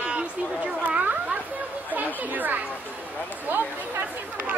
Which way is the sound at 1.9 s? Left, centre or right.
Right.